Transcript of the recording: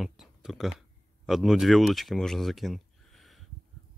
Только одну-две удочки можно закинуть.